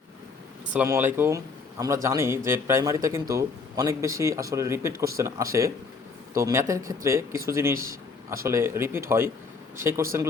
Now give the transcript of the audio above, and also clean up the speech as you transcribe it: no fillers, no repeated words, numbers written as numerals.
আসসালামু আলাইকুম। আমরা জানি যে প্রাইমারিতে কিন্তু অনেক বেশি আসলে রিপিট কোশ্চেন আসে। তো ম্যাথের ক্ষেত্রে কিছু জিনিস আসলে রিপিট হয়, সেই কোশ্চেনগুলো।